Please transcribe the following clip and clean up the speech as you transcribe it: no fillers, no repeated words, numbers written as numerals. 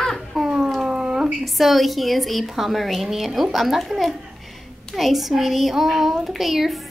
Aww. So he is a Pomeranian. Oh, I'm not gonna. Hi, sweetie. Oh, look at your